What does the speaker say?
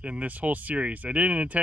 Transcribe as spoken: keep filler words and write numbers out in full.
in this whole series. I didn't intend